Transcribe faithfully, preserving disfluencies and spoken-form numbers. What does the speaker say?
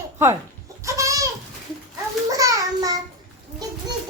হয়।